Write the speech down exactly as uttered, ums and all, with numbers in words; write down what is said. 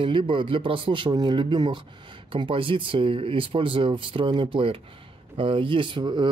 Либо для прослушивания любимых композиций, используя встроенный плеер. Есть.